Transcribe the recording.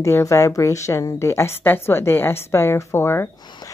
Their vibration, that's what they aspire for.